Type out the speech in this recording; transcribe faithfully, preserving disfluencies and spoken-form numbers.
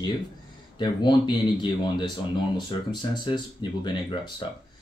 Give. There won't be any give on this on normal circumstances. It will be an egg wrap stop.